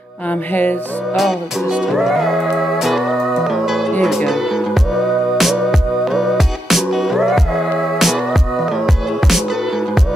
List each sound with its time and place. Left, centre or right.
1.7 s music: centre